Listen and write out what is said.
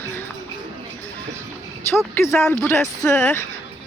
Çok güzel burası.